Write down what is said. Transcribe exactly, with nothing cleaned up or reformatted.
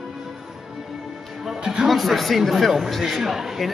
Once they've seen the film, which is in.